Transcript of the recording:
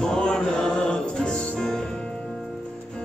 Born of the slain.